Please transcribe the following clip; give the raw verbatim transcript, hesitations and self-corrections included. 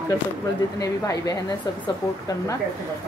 कर सकते, पर जितने भी भाई बहन है सब सपोर्ट करना।